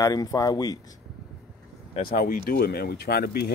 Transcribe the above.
Not even 5 weeks. That's how we do it, man. We try to be